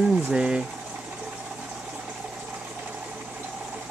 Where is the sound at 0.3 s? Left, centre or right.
Centre.